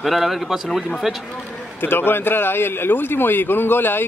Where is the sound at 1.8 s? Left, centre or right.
Left.